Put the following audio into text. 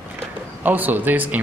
Also, this